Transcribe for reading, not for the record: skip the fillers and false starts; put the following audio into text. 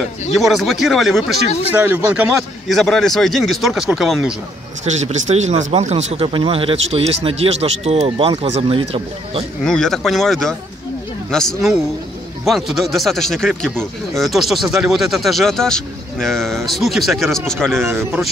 Его разблокировали, вы пришли, вставили в банкомат и забрали свои деньги столько, сколько вам нужно. Скажите, представитель Нацбанка, насколько я понимаю, говорят, что есть надежда, что банк возобновит работу, так? Ну, я так понимаю, да. Нас, ну, банк тут достаточно крепкий был. То, что создали вот этот ажиотаж, слухи всякие распускали, прочее.